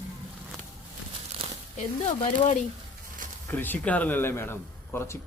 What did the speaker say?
എന്തോ പരിപാടി? കൃഷിക്കാരനല്ലേ മാഡം, കുറച്ച്.